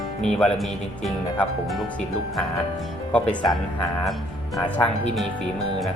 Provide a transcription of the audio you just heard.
มีบารมีจริงๆนะครับ ผมลูกศิษย์ลูกหาก็ไปสรรหา ช่างที่มีฝีมือนะ